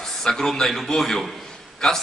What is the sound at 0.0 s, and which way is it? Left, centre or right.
A man's voice, centre.